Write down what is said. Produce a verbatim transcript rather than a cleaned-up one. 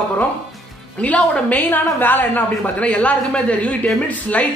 அப்புறம் நிலாவோட மெயினான வேலை என்ன அப்படின்னு பார்த்தீங்கன்னா எல்லாருக்குமே தெரியும், it emits light.